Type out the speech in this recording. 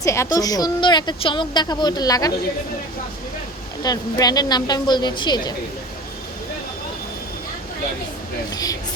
এত সুন্দর একটা চমক দেখাবো, এটা লাগান। এটা ব্র্যান্ডের নামটা আমি বলে দিচ্ছি, এই যে।